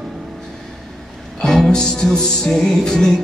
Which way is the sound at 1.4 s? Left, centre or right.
Centre.